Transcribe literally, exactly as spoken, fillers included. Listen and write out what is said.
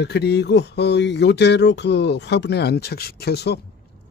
그리고 어, 요대로 그 화분에 안착시켜서.